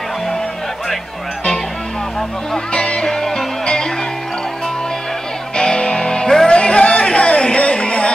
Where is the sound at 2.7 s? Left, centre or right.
Left.